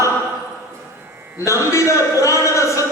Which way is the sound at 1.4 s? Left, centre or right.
Left.